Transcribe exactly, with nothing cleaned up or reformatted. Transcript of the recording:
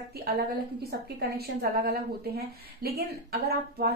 अलग अलग, क्योंकि सबके कनेक्शंस अलग अलग होते हैं। लेकिन अगर आप